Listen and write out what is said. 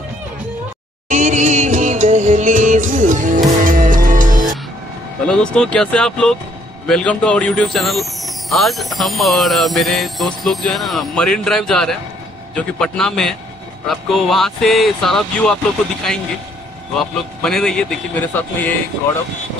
तेरी ही दहलीज है। हेलो दोस्तों, कैसे हैं आप लोग? Welcome to our YouTube channel. आज हम और मेरे दोस्त लोग जो है ना मरीन ड्राइव जा रहे हैं, जो कि पटना में है, और आपको वहाँ से सारा व्यू आप लोग को दिखाएंगे। तो आप लोग बने रहिए। देखिए मेरे साथ में ये गौरव।